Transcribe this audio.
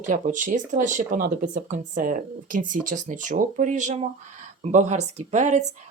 Я почистила, ще понадобиться в кінці чесничок поріжемо, болгарський перець.